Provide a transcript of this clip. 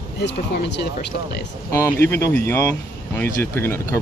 His performance through the first couple days? Even though he's young, he's just picking up the coverage.